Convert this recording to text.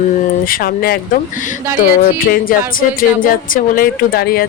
সামনে একদম। তো ট্রেন যাচ্ছে বলে একটু দাঁড়িয়ে।